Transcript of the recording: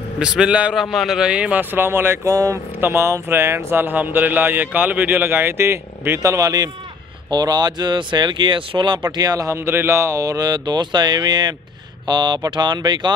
बिस्मिल्लाहिर्रहमानिर्रहीम। अस्सलाम वालेकुम तमाम फ्रेंड्स। अल्हम्दुलिल्लाह ये कल वीडियो लगाई थी बीतल वाली और आज सेल की है 16 पट्टियाँ अल्हम्दुलिल्लाह। और दोस्त आए हुए हैं पठान भाई। कहाँ?